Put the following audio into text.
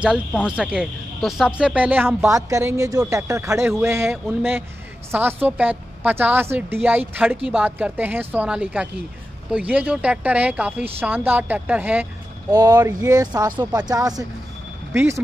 जल्द पहुंच सके। तो सबसे पहले हम बात करेंगे जो ट्रैक्टर खड़े हुए हैं उनमें 750 DI third की बात करते हैं सोनालिका की। तो ये जो ट्रैक्टर है काफ़ी शानदार ट्रैक्टर है और ये 750 20।